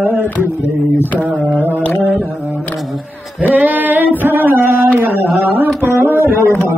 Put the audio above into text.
तिम्रै शरण, हे छाया परे।